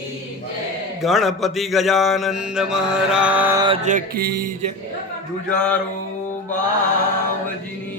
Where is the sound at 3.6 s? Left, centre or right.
Right.